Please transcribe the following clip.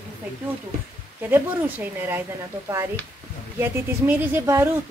Τουφεκιού του και δεν μπορούσε η νεράιδα να το πάρει, γιατί της μύριζε μπαρούτι.